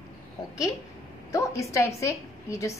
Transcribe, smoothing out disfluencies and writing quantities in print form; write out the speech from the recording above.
okay, तो इस type से ये जो